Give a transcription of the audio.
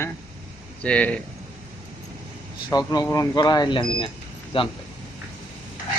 যে স্বপ্ন পূরণ করা আইলামই না জানতে।